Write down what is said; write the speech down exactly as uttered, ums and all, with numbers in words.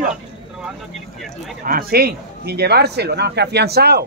Así, sin llevárselo, nada más que afianzado.